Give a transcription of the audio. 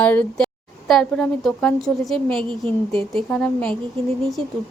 আর তারপর আমি দোকান চলে যাই ম্যাগি কিনতে। তো এখানে আমি ম্যাগি কিনে নিয়েছি।